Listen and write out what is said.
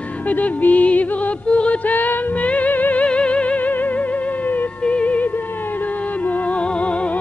De vivre pour t'aimer fidèlement.